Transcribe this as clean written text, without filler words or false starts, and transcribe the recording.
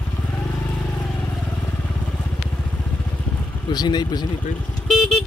Buzina aí pra eles.